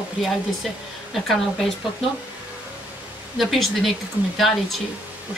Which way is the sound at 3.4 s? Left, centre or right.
Centre.